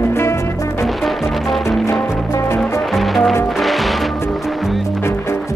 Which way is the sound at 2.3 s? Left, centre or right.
Left.